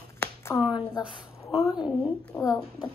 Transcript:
On the front, well, the